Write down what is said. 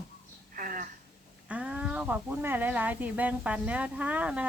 ค่ะ อ้าวขอบคุณแม่หลาย ๆ ที่แบ่งปันแนวทางนะคะ